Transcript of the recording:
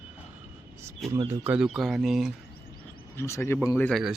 पूर्ण धुका धुका आणि पूर्ण सगळे बंगलेच आहेत.